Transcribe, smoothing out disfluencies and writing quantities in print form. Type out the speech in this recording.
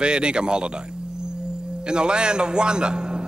Fair dinkum holiday. In the land of wonder.